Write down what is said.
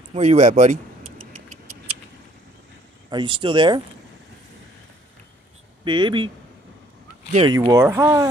Where you at, buddy? Are you still there? Baby. There you are. Hi.